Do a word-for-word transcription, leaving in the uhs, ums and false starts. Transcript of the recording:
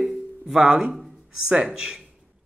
vale sete.